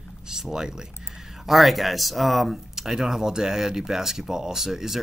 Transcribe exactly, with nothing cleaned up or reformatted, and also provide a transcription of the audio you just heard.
Slightly. All right, guys. Um, I don't have all day. I gotta do basketball also. Is there